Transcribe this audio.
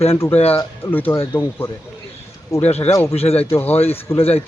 Pant উঠাইয়া লইতে হয় একদম উপরে, উঠে সেটা অফিসে যাইতে হয়, স্কুলে যাইতে।